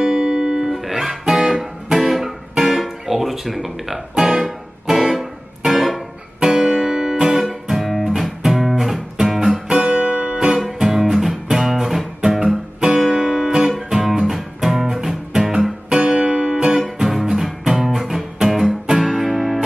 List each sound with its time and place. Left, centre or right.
0.0 s music: centre
0.7 s guitar: centre
1.2 s music: centre
9.9 s guitar: right
10.4 s music: centre